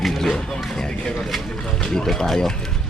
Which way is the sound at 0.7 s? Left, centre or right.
Centre.